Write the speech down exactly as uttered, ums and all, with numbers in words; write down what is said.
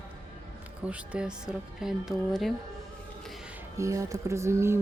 Коштує сорок п'ять доларів. І я так розумію,